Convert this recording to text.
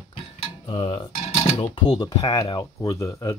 It'll pull the pad out, or the